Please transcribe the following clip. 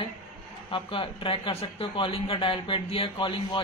आपका ट्रैक कर सकते हो। कॉलिंग का डायल पैड दिया है, कॉलिंग वॉच।